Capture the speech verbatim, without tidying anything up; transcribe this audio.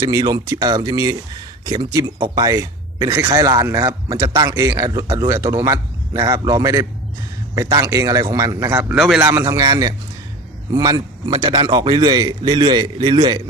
จะมีลมเอ่อมันจะมีเข็มจิ้มออกไป เป็นคล้ายๆลานนะครับ มันจะตั้งเองโดยอัตโนมัตินะครับ เราไม่ได้ ไปตั้งเองอะไรของมันนะครับ แล้วเวลามันทำงานเนี่ย มันมันจะดันออกเรื่อยๆเรื่อยๆเรื่อยๆ